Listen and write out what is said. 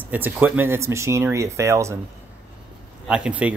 It's equipment, it's machinery, it fails, and I can figure.